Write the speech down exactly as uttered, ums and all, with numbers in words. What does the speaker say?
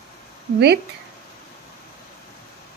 With.